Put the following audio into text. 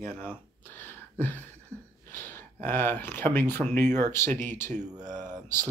You know, coming from New York City to